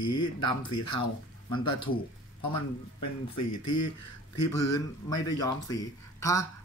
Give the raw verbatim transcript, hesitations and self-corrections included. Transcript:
ดำสีเทา มันจะถูก เพราะมันเป็นสีที่ที่พื้นไม่ได้ย้อมสี ถ้า